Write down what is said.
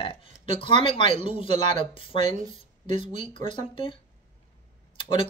The karmic might lose a lot of friends this week or something. Or the